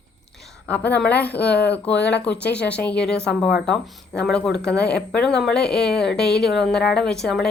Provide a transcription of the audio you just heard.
അപ്പോൾ നമ്മളെ കോഴികളൊക്കെ ഉച്ചയ്ക്ക് ശേഷം ഈ ഒരു സംഭവം കേട്ടോ നമ്മൾ കൊടുക്കുന്നത്. എപ്പോഴും നമ്മൾ ഡെയിലി ഒരു ഒന്നരാടം വെച്ച് നമ്മൾ.